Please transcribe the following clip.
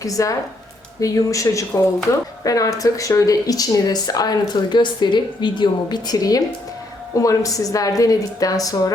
Güzel ve yumuşacık oldu. Ben artık şöyle içini de size ayrıntılı gösterip videomu bitireyim. Umarım sizler denedikten sonra